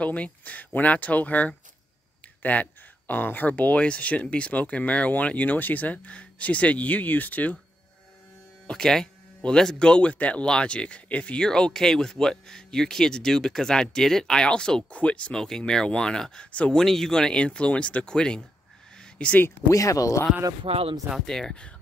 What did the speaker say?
Told me when I told her that her boys shouldn't be smoking marijuana, you know what she said? She said, you used to. Okay? Well, let's go with that logic. If you're okay with what your kids do because I did it, I also quit smoking marijuana. So when are you going to influence the quitting? You see, we have a lot of problems out there.